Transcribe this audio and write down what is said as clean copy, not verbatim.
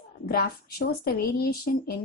Graph shows the variation in